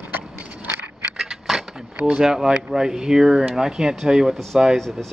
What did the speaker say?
And pulls out like right here, and I can't tell you what the size of this